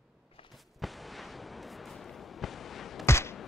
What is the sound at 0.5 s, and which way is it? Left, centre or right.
Artillery fire, centre.